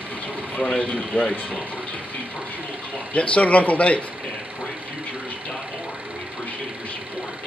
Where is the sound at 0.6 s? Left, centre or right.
Left.